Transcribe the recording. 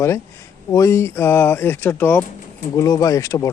ওই এক্সট্রা টপগুলো বা এক্সট্রা।